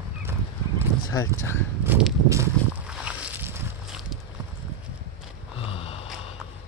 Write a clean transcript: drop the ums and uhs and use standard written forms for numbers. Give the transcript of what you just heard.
살짝.